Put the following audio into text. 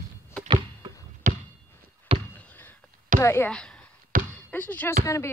But yeah, this is just going to be